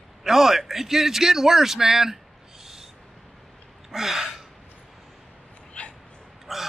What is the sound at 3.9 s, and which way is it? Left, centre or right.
Speech, centre.